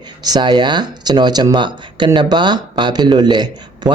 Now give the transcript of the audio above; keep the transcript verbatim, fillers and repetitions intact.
Saya ကျွန်တော်ကျမ Kenapa ဘာဖြစ်လို့လဲ။